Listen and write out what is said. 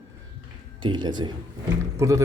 deyiləcək. Burada da.